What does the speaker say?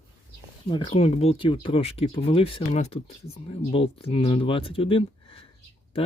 На рахунок болтів трошки помилився. У нас тут болт на 21.